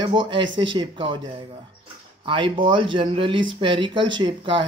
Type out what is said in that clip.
वो ऐसे शेप का हो जाएगा। Eye ball generally spherical shape का।